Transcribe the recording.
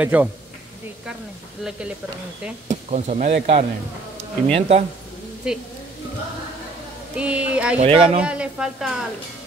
Echó? De carne, lo que le pregunté. Consomé de carne. ¿Pimienta? Sí. Y ahí todavía le falta.